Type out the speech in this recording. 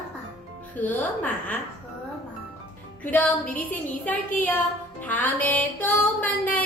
河马。河马。 그럼 리리쌤 인사할게요. 다음에 또 만나요.